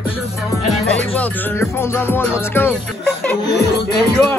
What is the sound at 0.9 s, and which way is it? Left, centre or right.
Music, centre.